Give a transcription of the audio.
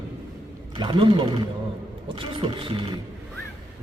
라면 먹으면 어쩔 수 없이.